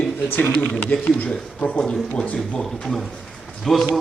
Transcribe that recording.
Цим людям, які вже проходять по цих двох документах, дозволи.